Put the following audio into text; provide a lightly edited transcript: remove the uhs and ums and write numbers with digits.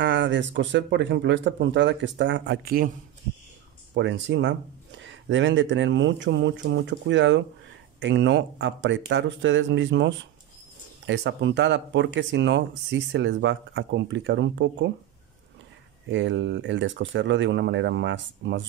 A descoser, por ejemplo, esta puntada que está aquí por encima, deben de tener mucho, mucho, mucho cuidado en no apretar ustedes mismos esa puntada, porque si no, sí se les va a complicar un poco el descoserlo de una manera más.